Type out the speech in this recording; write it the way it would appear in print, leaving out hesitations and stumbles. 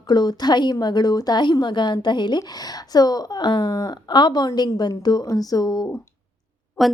ಮಕ್ಕಳು, ತಾಯಿ ಮಗಳು, ತಾಯಿ ಮಗ ಅಂತ ಹೇಳಿ. ಸೊ ಆ ಬಾಂಡಿಂಗ್ ಬಂತು. ಸೊ. ಒಂದು.